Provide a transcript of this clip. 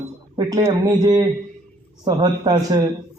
એટલે એમની જે સહજતા છે.